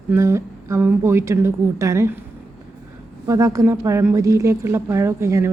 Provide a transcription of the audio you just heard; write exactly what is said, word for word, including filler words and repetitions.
ഇന്ന് അവൻ പോയിട്ടുണ്ട് കൂട്ടാൻ. അപ്പോൾ അതാക്കുന്ന പഴംപൊരിയിലേക്കുള്ള പഴമൊക്കെ ഞാൻ.